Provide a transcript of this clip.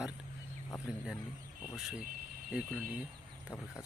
আপনি নেননি, অবশ্যই এইগুলো নিয়ে তারপর কাজ।